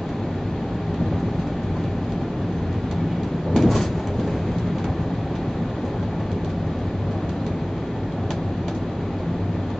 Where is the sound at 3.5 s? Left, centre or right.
Centre.